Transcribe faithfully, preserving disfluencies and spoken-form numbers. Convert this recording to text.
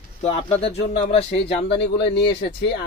তো আপনাদের জন্য আমরা সেই জামদানিগুলো নিয়ে এসেছি।